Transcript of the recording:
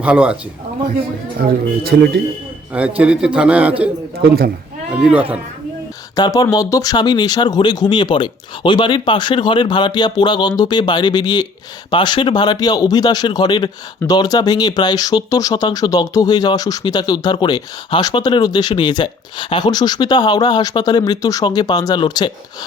ভালো আছে। আর ছেলেটি? ছেলেটি থানায় আছে। কোন থানা? লিলুয়া থানা। তারপর মদ্যপ স্বামী নেশার ঘোরে ঘুমিয়ে পড়ে। ওই বাড়ির পাশের ঘরের ভাড়াটিয়া পোড়া গন্ধ পেয়ে বাইরে বেরিয়ে পাশের ভাড়াটিয়া অভিদাসের ঘরের দরজা ভেঙে প্রায় 70% দগ্ধ হয়ে যাওয়া সুস্মিতাকে উদ্ধার করে হাসপাতালের উদ্দেশ্যে নিয়ে যায়। এখন সুস্মিতা হাওড়া হাসপাতালে মৃত্যুর সঙ্গে পাঞ্জা লড়ছে।